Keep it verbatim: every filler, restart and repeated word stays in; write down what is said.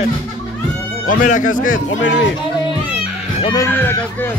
Remets la casquette, remets-lui. Remets-lui la casquette.